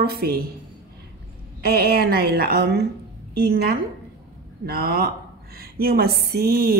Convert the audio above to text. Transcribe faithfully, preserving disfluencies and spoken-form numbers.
E E này là âm y ngắn. Đó. Nhưng mà C.